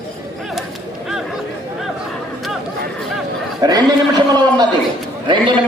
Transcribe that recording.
2 నిమిషములు ఉన్నది. 2.